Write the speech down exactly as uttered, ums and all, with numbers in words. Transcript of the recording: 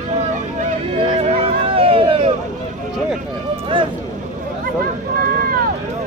Čovjek ne.